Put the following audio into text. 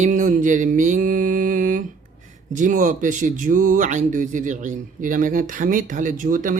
মিম নুন জের Ming, gym ও পেশি জু, আইন দুই জের আইন। যদি আমি এখানে থামি তাহলে জুটা।